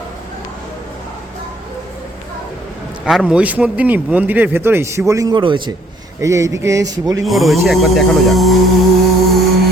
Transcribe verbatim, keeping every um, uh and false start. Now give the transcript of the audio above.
আর মহিষমর্দিনী মন্দিরের ভেতরেই শিবলিঙ্গ রয়েছে। এই এইদিকে শিবলিঙ্গ রয়েছে, একবার দেখানো যাক।